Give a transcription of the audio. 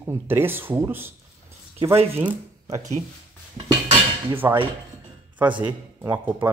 Com três furos, que vai vir aqui e vai fazer um acoplamento.